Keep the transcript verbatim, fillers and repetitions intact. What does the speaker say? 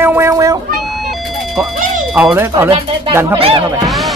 วแววแวว ก็เอาเลยเอาเลยดันเข้าไปดันเข้าไป